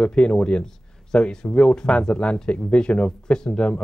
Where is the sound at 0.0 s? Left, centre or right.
Left.